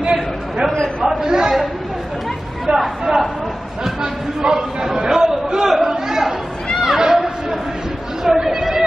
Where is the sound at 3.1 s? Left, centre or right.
Right.